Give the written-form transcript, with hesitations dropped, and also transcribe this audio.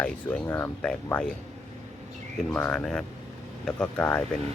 สวยงามแตกใบ ขึ้นมานะครับ แล้วก็กลายเป็น